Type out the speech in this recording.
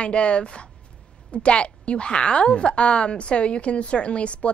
Of debt you have. So you can certainly split.